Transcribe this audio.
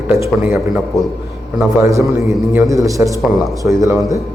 Touch பண்ணீங்க அப்படின்னா போதும். இப்போ நான் ஃபார் எக்ஸாம்பிள் நீங்கள் வந்து இதில் சர்ச் பண்ணலாம். ஸோ இதில் வந்து